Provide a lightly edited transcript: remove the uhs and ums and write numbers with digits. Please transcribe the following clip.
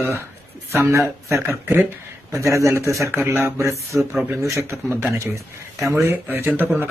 सामना सरकार करेल, पण जरा झालं तर सरकारला बरेच प्रॉब्लेम येऊ शकतात मतदानाच्या वेळेस. त्यामुळे जनता पूर्ण.